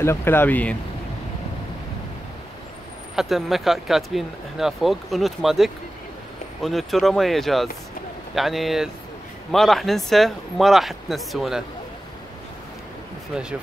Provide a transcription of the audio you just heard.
الانقلابيين. حتى ما كاتبين هنا فوق unutmadık unutturmayacağız، يعني ما راح ننسى وما راح تنسونا. مثل ما نشوف.